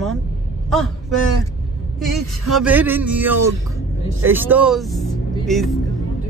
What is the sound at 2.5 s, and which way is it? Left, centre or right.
Speech, centre.